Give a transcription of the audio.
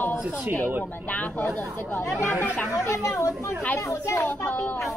送给我们大家喝的这个粉红香槟还不错喝哦。